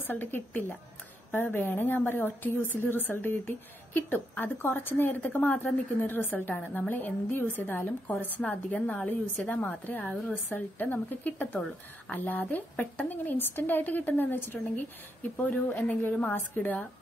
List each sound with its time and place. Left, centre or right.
0.0 s a woman's voice: left
8.4 s a woman's voice: centre